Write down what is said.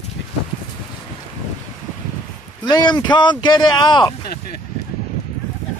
Liam can't get it up.